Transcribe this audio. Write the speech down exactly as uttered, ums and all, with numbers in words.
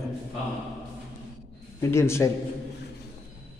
Indian style.